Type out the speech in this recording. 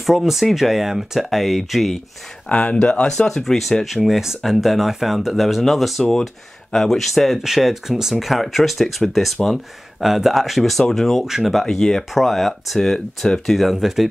From CJM to AG. And I started researching this, and then I found that there was another sword which shared some characteristics with this one that actually was sold in auction about a year prior to 2015.